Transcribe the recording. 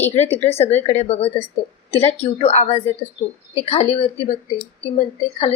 इकडे तिकडे सगळीकडे बघत असते. तिला क्यूटू आवाज देत असतो. ती खालीवरती बघते. ती म्हणते, खाली.